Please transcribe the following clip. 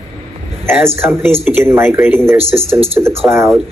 As companies begin migrating their systems to the cloud,